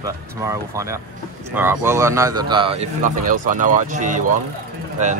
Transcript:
But tomorrow we'll find out. All right. Well, I know that if nothing else, I know I cheer you on, and.